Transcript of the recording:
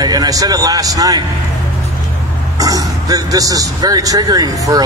And I said it last night, this is very triggering for